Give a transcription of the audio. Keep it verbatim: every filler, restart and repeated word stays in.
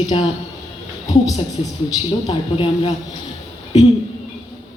এটা খুব সাকসেসফুল ছিল। তারপরে আমরা।